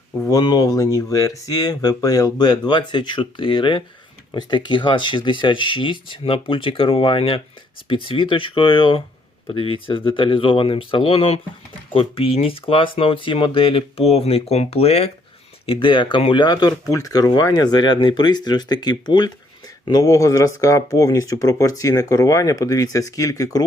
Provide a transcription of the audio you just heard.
В оновленій версії VPLB 24. Ось такий ГАЗ-66 на пульті керування з підсвіточкою. Подивіться, з деталізованим салоном. Копійність класна у цій моделі, повний комплект. Іде акумулятор, пульт керування, зарядний пристрій. Ось такий пульт нового зразка, повністю пропорційне керування. Подивіться, скільки